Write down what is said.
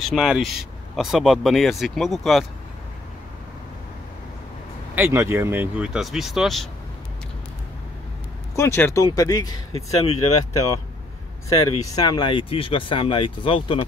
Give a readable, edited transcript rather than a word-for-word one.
És már is a szabadban érzik magukat. Egy nagy élmény nyújt, az biztos. Concertónk pedig itt szemügyre vette a szerviz számláit, vizsgaszámláit az autónak.